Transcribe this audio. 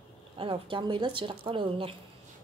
Đây là 100 ml sữa đặc có đường nè.